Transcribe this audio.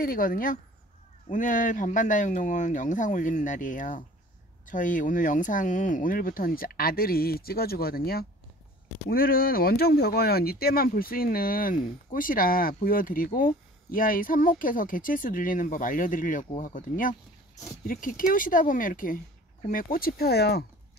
일이거든요. 오늘 반반다육농원 영상 올리는 날이에요. 저희 오늘 영상 오늘부터는 이제 아들이 찍어주거든요. 오늘은 원종 벽어연 이때만 볼 수 있는 꽃이라 보여드리고 이 아이 삽목해서 개체수 늘리는 법 알려드리려고 하거든요. 이렇게 키우시다 보면 이렇게 봄에 꽃이 펴요.